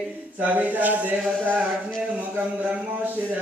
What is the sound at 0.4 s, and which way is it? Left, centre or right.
Speech, right.